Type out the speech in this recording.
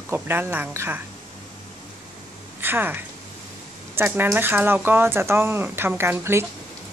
กบด้านหลังค่ะ ค่ะ จากนั้นนะคะเราก็จะต้องทำการพลิก